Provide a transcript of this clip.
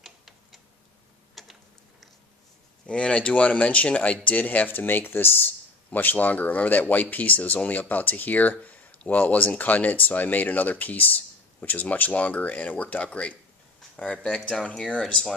And I do want to mention, I did have to make this much longer. Remember that white piece that was only about to here? Well, it wasn't cutting it, so I made another piece which was much longer, and it worked out great. Alright, back down here, I just want